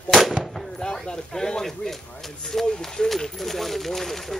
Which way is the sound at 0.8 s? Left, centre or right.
Centre.